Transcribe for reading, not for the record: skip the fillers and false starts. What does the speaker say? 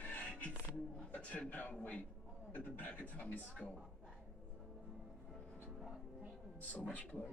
He threw a 10-pound weight at the back of Tommy's skull. So much blood.